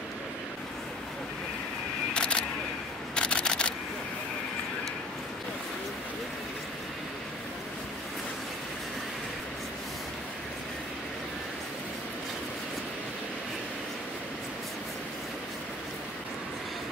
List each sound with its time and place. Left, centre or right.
2.1 s single-lens reflex camera: centre
3.2 s camera: centre